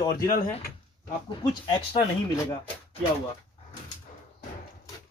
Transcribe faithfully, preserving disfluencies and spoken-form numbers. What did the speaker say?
Original है, आपको कुछ एक्स्ट्रा नहीं मिलेगा किया हुआ।